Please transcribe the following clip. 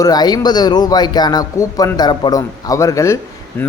ஒரு 50 ரூபாய்க்கான கூப்பன் தரப்படும். அவர்கள்.